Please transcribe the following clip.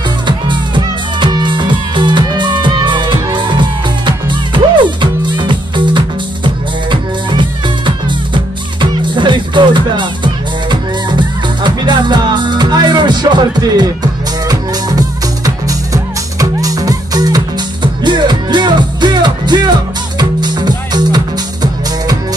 La risposta affidata a Iron Shorty. Yeah, yeah, yeah, yeah.